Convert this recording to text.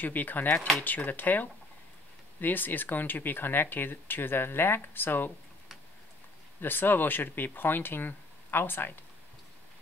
To be connected to the tail. This is going to be connected to the leg, so the servo should be pointing outside.